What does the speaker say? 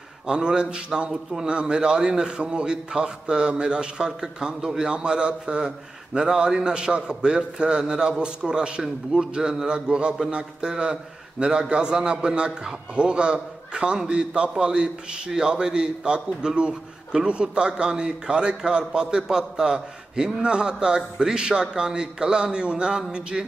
անօրեն թշնամու տունը, մեր արինը խմողի թախտը, մեր աշխարհքը քանդողի ամարաթը, նրա արինաշաղ բերդը, նրա ոսկորաշեն բուրջը, նրա գողաբնակ տեղը, նրա գազանաբնակ հողը քանդի, տապալի, փշրի, ավերի, տակու գլուխ, գլուխ ու տակ անի, քարե քար, պատե պատ տա, հիմնահատակ, բրիշակ անի, կլանի ու նրան